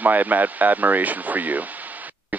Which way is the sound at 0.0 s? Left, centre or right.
Right.